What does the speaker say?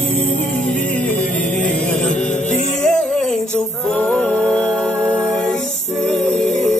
The angel voices.